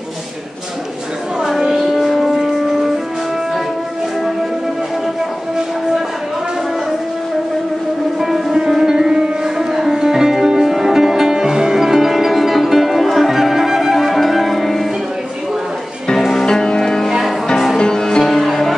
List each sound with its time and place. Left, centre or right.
1.4 s music: centre
8.2 s music: centre
16.2 s music: centre
16.4 s music: centre